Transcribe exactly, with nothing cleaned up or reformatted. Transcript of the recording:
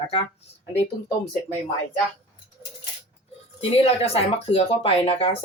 นะคะ อันนี้เพิ่งต้มเสร็จใหม่ๆจ้ะ ทีนี้เราจะใส่มะเขือเข้าไปนะคะ